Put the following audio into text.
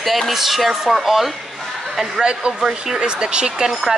Denny's Share for All. And right over here is the chicken.